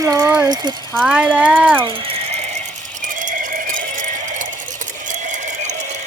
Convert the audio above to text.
เลยสุดท้ายแล้ว